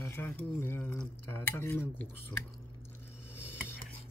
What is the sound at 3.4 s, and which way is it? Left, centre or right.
Dishes, centre.